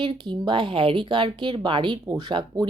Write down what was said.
কিংবা হ্যারি কার্কের বাড়ির পোশাক।